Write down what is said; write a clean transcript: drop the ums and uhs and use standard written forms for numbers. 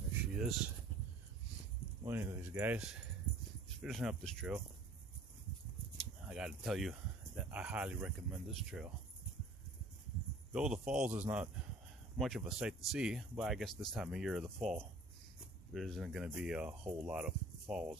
There she is. Well, anyways, guys, just finishing up this trail. I got to tell you that I highly recommend this trail. Though the falls is not much of a sight to see, but I guess this time of year of the fall, there isn't going to be a whole lot of falls.